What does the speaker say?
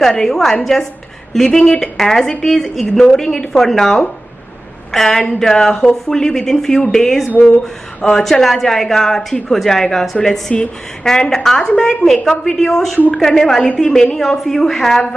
कर रही हूँ। I am just leaving it as it is, ignoring it for now, and hopefully within few days वो चला जाएगा, ठीक हो जाएगा। So let's see. And आज मैं एक makeup video shoot करने वाली थी। Many of you have